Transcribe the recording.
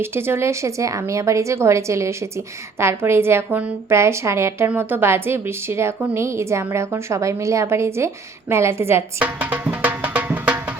বৃষ্টি চলে এসেছে, আমি আবার এই যে ঘরে চলে এসেছি। তারপরে এই যে এখন প্রায় 8:30টার মতো বাজে, বৃষ্টিটা এখন নেই। এই যে আমরা এখন সবাই মিলে আবার এই যে মেলাতে যাচ্ছি।